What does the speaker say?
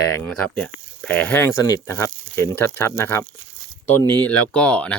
งนะครับเนี่ยแผลแห้งสนิทนะครับ เห็นชัดๆนะครับ ต้นนี้แล้วก็นะ